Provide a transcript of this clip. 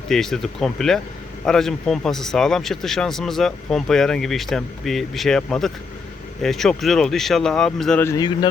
Değiştirdik komple. Aracın pompası sağlam çıktı şansımıza. Pompaya herhangi bir işlem bir şey yapmadık. Çok güzel oldu. İnşallah abimiz aracın iyi günler.